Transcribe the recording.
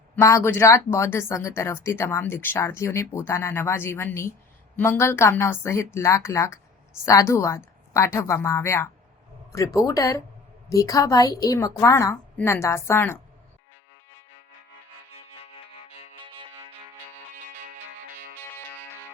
મહાગુજરાત બૌદ્ધ સંઘ તરફથી તમામ દીક્ષાર્થીઓને પોતાના નવા જીવનની મંગલ કામનાઓ સહિત લાખ લાખ સાધુવાદ પાઠવવામાં આવ્યા. રિપોર્ટર ભીખાભાઈ એ મકવાણા, નંદાસણ.